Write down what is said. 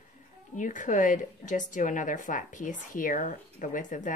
You could just do another flat piece here, the width of that.